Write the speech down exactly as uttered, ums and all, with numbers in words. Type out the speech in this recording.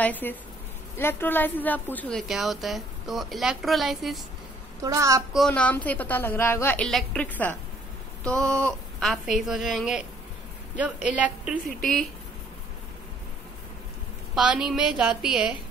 Electrolysis आप पूछोगे क्या होता है, तो इलेक्ट्रोलाइसिस थोड़ा आपको नाम से ही पता लग रहा होगा, इलेक्ट्रिक सा, तो आप सही सोचेंगे। जब इलेक्ट्रिसिटी पानी में जाती है।